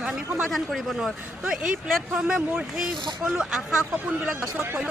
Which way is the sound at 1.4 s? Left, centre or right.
Centre.